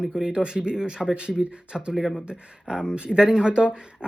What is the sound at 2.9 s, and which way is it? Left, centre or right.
Speech, right.